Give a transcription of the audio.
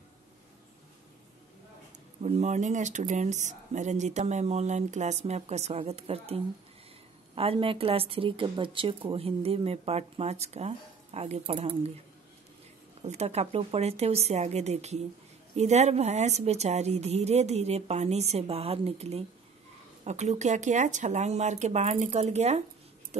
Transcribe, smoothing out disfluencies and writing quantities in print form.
Good morning students, मैं Ranjita ma'am online class में आपका स्वागत करती हूँ। आज मैं क्लास 3 के बच्चे को हिंदी में पाठ 5 का आगे पढ़ाऊंगी। कल तक आप लोग पढ़े थे, उससे आगे देखिए। इधर भैंस बेचारी धीरे धीरे पानी से बाहर निकली। अकलू क्या किया, छलांग मार के बाहर निकल गया। तो